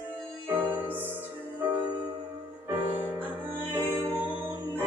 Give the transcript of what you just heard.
You used to. I won't.